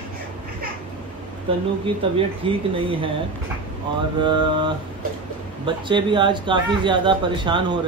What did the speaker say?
तन्नू की तबीयत ठीक नहीं है और बच्चे भी आज काफ़ी ज़्यादा परेशान हो रहे।